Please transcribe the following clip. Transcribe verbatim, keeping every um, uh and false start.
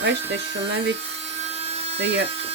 Бачите, що навіть це я.